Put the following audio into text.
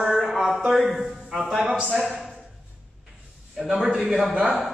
Our third type of set. And number 3, we have the